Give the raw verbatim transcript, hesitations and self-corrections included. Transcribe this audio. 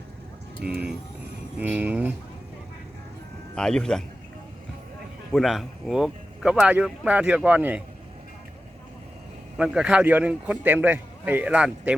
อืม อืม อายุสั่น ปุ่นอ่ะโอ้ก็ว่าอยู่มาเถื่อก่อนนี่ มันก็ข้าวเดียวนึงคนเต็มเลยไอ้ร้านเต็ม